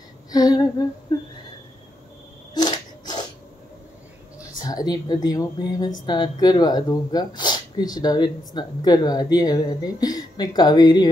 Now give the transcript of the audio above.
सारी नदियों में मैं स्नान करवा दूंगा। कृष्णा में स्नान करवा दिया है मैंने, मैं कावेरी।